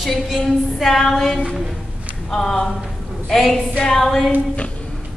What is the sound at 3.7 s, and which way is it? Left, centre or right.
Speech, centre.